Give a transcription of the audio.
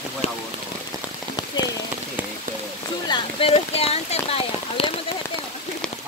Si fuera uno. Sí. Sí, chula, pero es que antes, vaya, hablemos de ese tema.